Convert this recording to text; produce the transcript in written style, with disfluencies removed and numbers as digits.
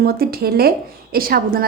মধ্যে ঢেলে এই সাবুদানা।